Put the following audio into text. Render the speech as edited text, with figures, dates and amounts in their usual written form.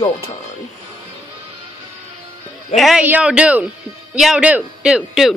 Your turn. Hey, yo, dude. Yo, dude.